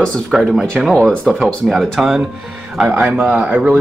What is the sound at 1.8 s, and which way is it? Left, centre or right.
A man's voice, centre.